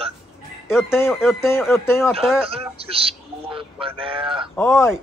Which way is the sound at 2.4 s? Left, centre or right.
Centre.